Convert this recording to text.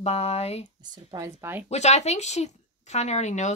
Buy. Surprise buy. Which I think she kind of already knows.